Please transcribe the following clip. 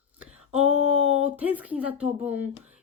O, tęskni za tobą.